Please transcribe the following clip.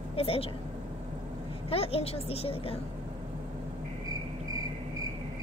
Here's the intro. How do intros usually go?